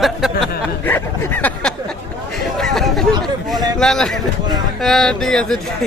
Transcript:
না, না, হ্যাঁ, ঠিক আছে, ঠিক।